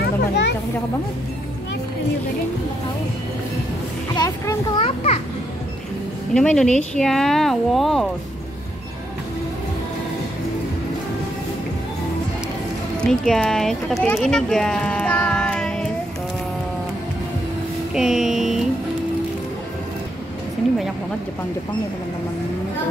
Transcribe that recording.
Teman-teman, cakep-cakep banget. Ini es krim juga deh, nggak tahu. Ada es krim kelapa. Ini mah Indonesia, Walls. Nih guys, kita pilih ini guys. Oke. Sini banyak banget Jepang-Jepang nih teman-teman.